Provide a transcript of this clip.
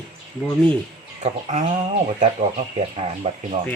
บ่มี ครับผมอ้าวไปตัดออกเนาะ85บัดพี่น้อง